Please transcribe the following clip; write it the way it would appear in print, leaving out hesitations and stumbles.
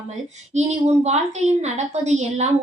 இனி உன் வாழ்க்கையில் நடப்பது எல்லாம்.